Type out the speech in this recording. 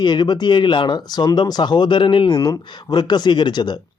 1977-ലാണ് സ്വന്തം സഹോദരനിൽ നിന്നും വൃക്ക സ്വീകരിച്ചത്.